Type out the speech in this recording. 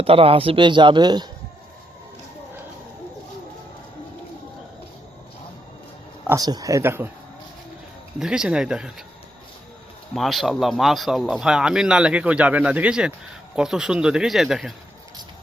তারা আসবে যাবে। আসে, এই দেখুন, দেখেছেন? এই দেখেন, মাশাআল্লাহ মাশাআল্লাহ। ভাই আমি না লেখে কেউ যাবে না। দেখেছেন কত সুন্দর, দেখেছেন? দেখেন।